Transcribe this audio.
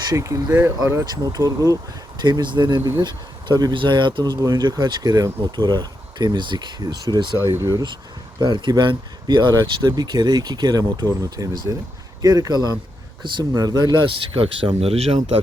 Şekilde araç motoru temizlenebilir. Tabii biz hayatımız boyunca kaç kere motora temizlik süresi ayırıyoruz. Belki ben bir araçta bir kere iki kere motorunu temizlerim. Geri kalan kısımlarda lastik aksamları, jant.